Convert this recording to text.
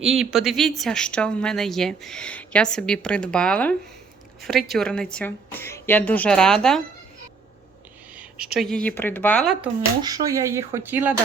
І подивіться, що в мене є. Я собі придбала фритюрницю. Я дуже рада, що її придбала, тому що я її хотіла.